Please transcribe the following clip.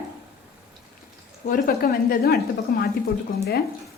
ஒரு பக்கம் வெந்ததும் அடுத்த பக்கம் மாற்றி போட்டுக்கோங்க.